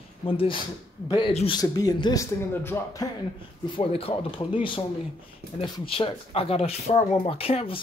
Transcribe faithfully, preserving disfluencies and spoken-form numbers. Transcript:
When this bed used to be in this thing in the drop painting before they called the police on me. And if you check, I gotta find where my canvas.